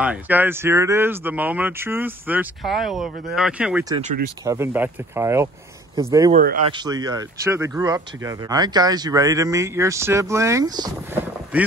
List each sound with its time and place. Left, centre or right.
0.0 s speech: centre
3.9 s speech: right
4.5 s speech: centre
6.3 s speech: right
6.7 s speech: centre